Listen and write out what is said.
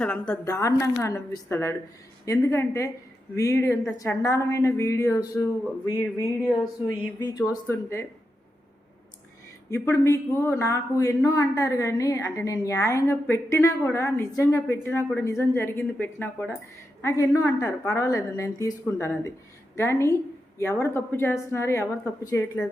అంత దారుణంగా అనిపిస్తాడు. ఎందుకంటే వీడు ఎంత చండాలమైన వీడియోస్ ఇవి చూస్తుంటే ఇప్పుడు మీకు నాకు ఎన్నో అంటారు, కానీ అంటే నేను న్యాయంగా పెట్టినా కూడా, నిజంగా పెట్టినా కూడా, నిజం జరిగింది పెట్టినా కూడా నాకు ఎన్నో అంటారు, పర్వాలేదు నేను తీసుకుంటాను అది. కానీ ఎవరు తప్పు చేస్తున్నారు, ఎవరు తప్పు చేయట్లేదు.